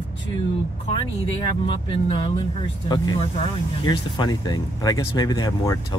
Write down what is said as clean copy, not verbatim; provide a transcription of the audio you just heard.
To Kearny, they have them up in Lyndhurst and North Arlington. Here's the funny thing, but I guess maybe they have more